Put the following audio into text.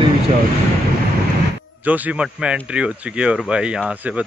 जोशीमठ में एंट्री हो चुकी है और भाई यहाँ से।